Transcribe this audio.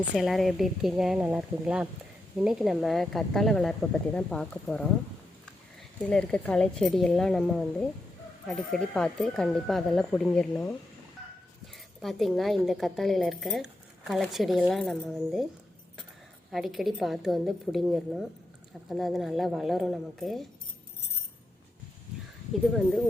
எல்லோரும் எப்படி இருக்கீங்க? நல்லா இருக்கீங்களா? இன்றைக்கி நம்ம கத்தாழை வளர்ப்பை பற்றி தான் பார்க்க போகிறோம். இதில் இருக்க களை செடியெல்லாம் நம்ம வந்து அடிக்கடி பார்த்து கண்டிப்பாக அதெல்லாம் பிடுங்கிடணும். பார்த்திங்கன்னா இந்த கத்தாழையில் இருக்க களைச்செடியெல்லாம் நம்ம வந்து அடிக்கடி பார்த்து வந்து பிடுங்கிடணும். அப்போ தான் அது நல்லா வளரும் நமக்கு. இது வந்து